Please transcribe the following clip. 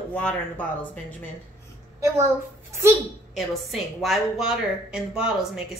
Water in the bottles, Benjamin? It will sink. It'll sink. Why would water in the bottles make it